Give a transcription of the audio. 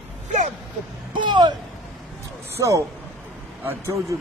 Flacco Boy. So, I told you.